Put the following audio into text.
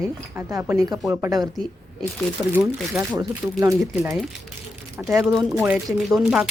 आता आपण एका पोळपाटावरती एक पेपर घेऊन त्याला थोडंसं तूप लावून घेतलेलं आहे. आता या दोन गोळ्याचे मी दोन भाग.